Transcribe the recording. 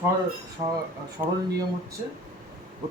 সরল নিয়ম হচ্ছে।